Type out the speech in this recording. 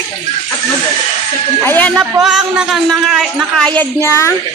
Ayan na po ang nakayad niya.